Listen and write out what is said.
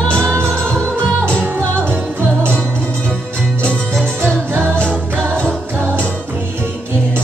Oh, oh, oh, oh. Just let the love, love, love begin.